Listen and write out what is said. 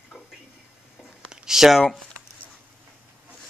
So.